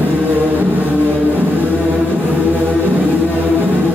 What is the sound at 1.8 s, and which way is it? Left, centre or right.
Music, right.